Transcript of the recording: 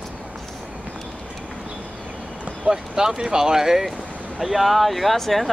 喂，打 FIFA 喎你。係啊，而家醒。